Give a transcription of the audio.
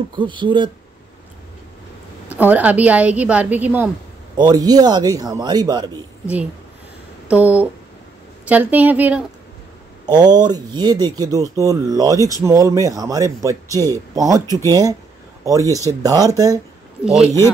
खूबसूरत। और अभी आएगी बारबी की मॉम। और ये आ गई हमारी बारबी जी। तो चलते हैं फिर। और ये देखिए दोस्तों, लॉजिक्स मॉल में हमारे बच्चे पहुंच चुके हैं। और ये सिद्धार्थ है और ये।